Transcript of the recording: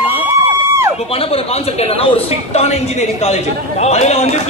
இப்போ பண்ண போற கான்செப்ட் என்னன்னா, ஒரு ஸ்ட்ரிக்டான இன்ஜினியரிங் காலேஜ். அதுல வந்து.